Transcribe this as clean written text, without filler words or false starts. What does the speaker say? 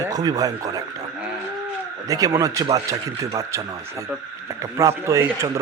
খুবই ভয়ঙ্কর একটা, দেখে মনে হচ্ছে বাচ্চা, কিন্তু বাচ্চা নয়, একটা প্রাপ্ত এই চন্দ্র।